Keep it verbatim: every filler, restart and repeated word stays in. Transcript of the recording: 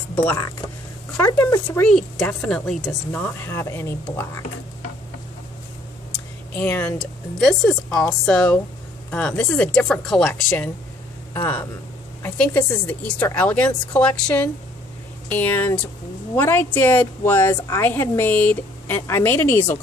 Black. Card number three definitely does not have any black. And this is also, um, this is a different collection. Um, I think this is the Easter Elegance collection. And what I did was I had made, I made an easel.